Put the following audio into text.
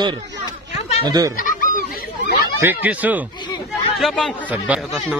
Mundur. Mundur. Vikisu. Siap, Bang. Sebab. Atas nama.